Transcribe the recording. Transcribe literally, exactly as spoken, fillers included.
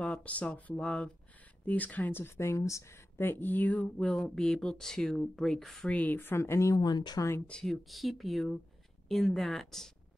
Up, self-love, these kinds of things, that you will be able to break free from anyone trying to keep you in that.